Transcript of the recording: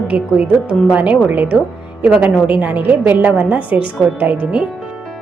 ಆರೋಗ್ಯಕ್ಕೂ ಇದು ತುಂಬಾ ಒಳ್ಳೆಯದು. ಇವಾಗ ನೋಡಿ, ನಾನಿಲ್ಲಿ ಬೆಲ್ಲವನ್ನು ಸೇರಿಸ್ಕೊಳ್ತಾ ಇದ್ದೀನಿ.